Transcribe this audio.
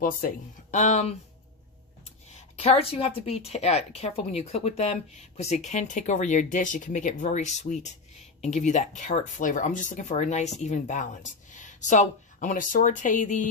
We'll see. Carrots, you have to be careful when you cook with them because they can take over your dish. It can make it very sweet and give you that carrot flavor. I'm just looking for a nice, even balance. So I'm going to saute.